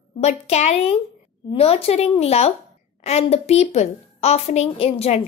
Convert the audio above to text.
but carrying nurturing love and the people offering in general.